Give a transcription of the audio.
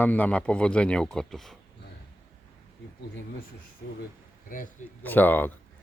Anna ma powodzenie u kotów. I później myszy, szczury, kresy i Co?